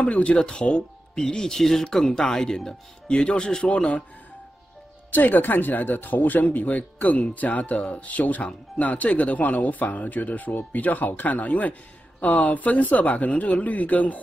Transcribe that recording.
W 级的头比例其实是更大一点的，也就是说呢，这个看起来的头身比会更加的修长。那这个的话呢，我反而觉得说比较好看啊，因为分色吧，可能这个绿跟